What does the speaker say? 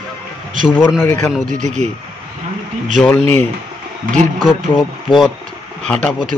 সুবর্ণরেখা নদী থেকে জল নিয়ে দীর্ঘ পথ হাঁটা পথে।